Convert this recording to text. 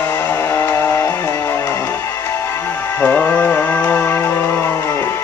Oh.